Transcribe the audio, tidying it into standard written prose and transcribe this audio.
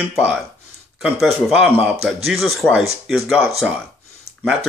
and 5. Confess with our mouth that Jesus Christ is God's Son. Matthew.